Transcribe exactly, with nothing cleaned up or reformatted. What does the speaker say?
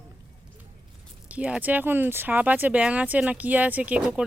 কি আছে এখন? সাপ আছে, ব্যাঙ আছে, না কি আছে, কে করে।